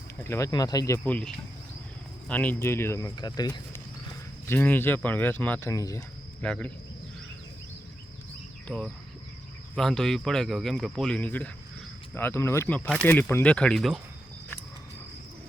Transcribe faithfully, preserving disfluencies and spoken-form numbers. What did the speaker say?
એટલે વચમાં થઈ જાય પોલી. આની જ જોઈ લીધો મેં, કાતરી ઝીણી છે પણ વેસ માથેની છે લાકડી, તો વાંધો એ પડે કે કેમ કે પોલી નીકળે. આ તમને વચમાં ફાટેલી પણ દેખાડી દો.